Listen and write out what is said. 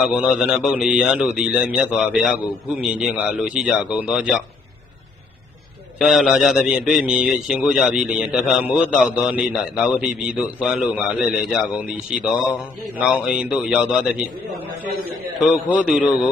ကုန်သော ဇနပုဒ်နေရဟန်းတို့သည်လည်း မြတ်စွာဘုရားကို ဖူးမြင်ခြင်းငှာ အလိုရှိကြကုန်သောကြောင့် ကြွရောက်လာကြသဖြင့် တွေ့မြင်၍ ရှိခိုးကြပြီးလျှင် တဖန်မိုးသောက်သောနေ့၌ သာဝတ္ထိပြည်သို့ ဆွမ်းအလို့ငှာ လှည့်လည်ကြကုန်သည်ရှိသော်၊ နှောင်အိမ်သို့ ရောက်သွားသဖြင့် ထိုခိုးသူတို့ကိ